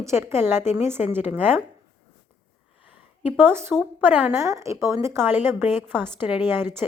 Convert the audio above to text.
மிச்சம் இருக்க எல்லாத்தையுமே செஞ்சிடுங்க. இப்போ சூப்பரான இப்போ வந்து காலையில் பிரேக்ஃபாஸ்ட் ரெடி ஆயிடுச்சு.